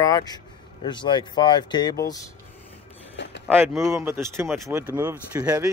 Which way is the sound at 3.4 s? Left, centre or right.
Centre.